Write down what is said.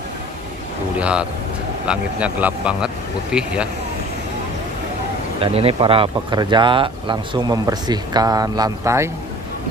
Tuh lihat, langitnya gelap banget, putih ya. Dan ini para pekerja langsung membersihkan lantai.